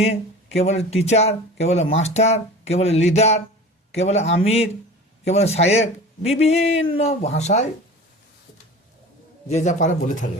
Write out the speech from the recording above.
কে বলে টিচার, কে বলে মাস্টার, কে বলে লিডার, কে বলে আমির, কে বলে শায়েক, বিভিন্ন ভাষায় যে যা পারে বলে থাকে।